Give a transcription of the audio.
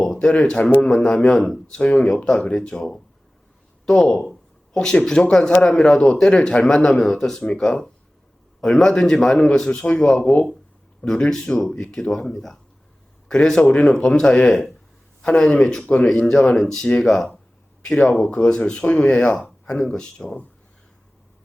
때를 잘못 만나면 소용이 없다 그랬죠. 또 혹시 부족한 사람이라도 때를 잘 만나면 어떻습니까? 얼마든지 많은 것을 소유하고 누릴 수 있기도 합니다. 그래서 우리는 범사에 하나님의 주권을 인정하는 지혜가 필요하고 그것을 소유해야 하는 것이죠.